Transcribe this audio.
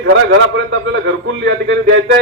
घराघरापर्यंत आपल्याला घरकुल या ठिकाणी द्यायचं आहे.